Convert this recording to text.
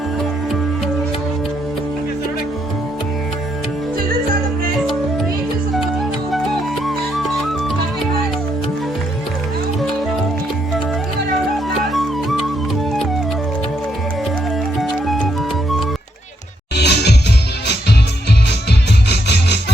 Children are the best. Creatures of Clap your hands. Give a round of applause.